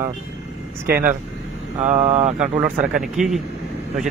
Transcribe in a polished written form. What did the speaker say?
سکینر کنټرولر سره کنیکټ کیږي. نو چې.